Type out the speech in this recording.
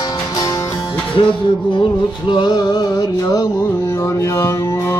Titredi bulutlar yağmıyor yağmur.